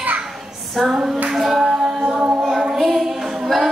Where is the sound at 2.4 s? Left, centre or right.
Centre.